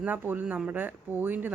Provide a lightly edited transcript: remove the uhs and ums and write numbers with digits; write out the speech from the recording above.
എന്നാൽ പോലും നമ്മുടെ പോയിന്റ്.